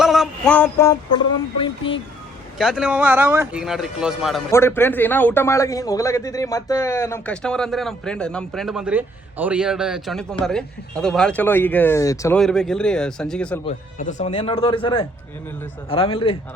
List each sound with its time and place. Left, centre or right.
0.0 s a sound: centre
2.6 s speech: centre
13.7 s speech: left